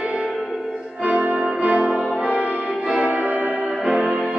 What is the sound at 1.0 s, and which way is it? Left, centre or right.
Music, right.